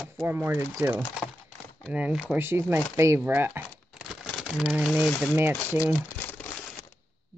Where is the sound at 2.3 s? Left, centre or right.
Right.